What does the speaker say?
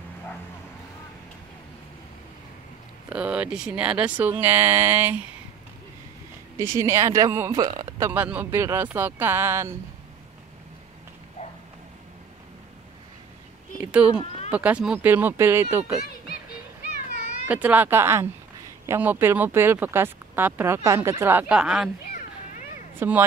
Tuh, di sini ada sungai. Di sini ada tempat mobil rosokan. Itu bekas mobil-mobil itu kecelakaan. Yang mobil-mobil bekas tabrakan kecelakaan. Semua.